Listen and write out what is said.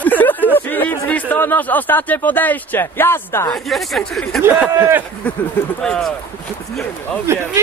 Filip Listonosz, ostatnie podejście! Jazda! Nie!